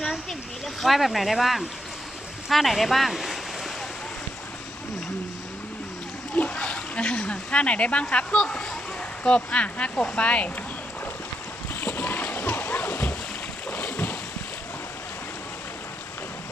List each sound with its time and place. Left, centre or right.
0.0 s speech: centre
6.3 s speech: left
11.7 s splash: left
13.8 s boat: left